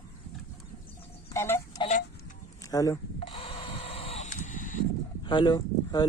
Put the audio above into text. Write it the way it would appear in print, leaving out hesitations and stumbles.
Hello hello hello hello.